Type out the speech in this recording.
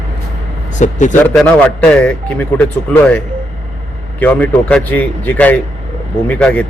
सत्तेचं जर त्यांना वाटतंय की मी कुठे चुकलो आहे किंवा मी टोकाची जी काही भूमिका घेतली.